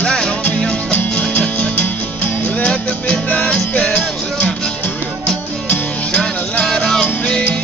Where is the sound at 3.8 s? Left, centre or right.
Centre.